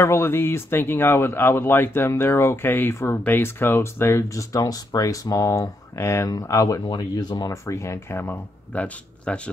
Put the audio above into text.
Several of these thinking I would like them. They're okay for base coats. They just don't spray small, and I wouldn't want to use them on a freehand camo. That's just.